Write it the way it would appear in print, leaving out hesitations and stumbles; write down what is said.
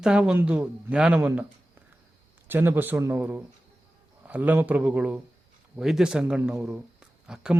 ಇಂತಹ ಒಂದು ಜ್ಞಾನವನ್ನು ಚನ್ನಬಸವಣ್ಣವರು, ಅಲ್ಲಮ ಪ್ರಭುಗಳು, ವೈದ್ಯ ಸಂಗಣ್ಣವರು, ಅಕ್ಕ.